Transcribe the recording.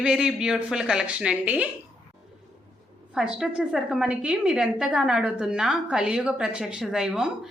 Very beautiful collection అండి. First వచ్చేసరికి మనకి మీరు ఎంతగానో అడుగుతున్న కలియుగ ప్రత్యక్ష దైవం.